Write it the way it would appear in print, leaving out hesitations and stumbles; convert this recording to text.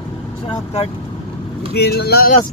Sa card. Last.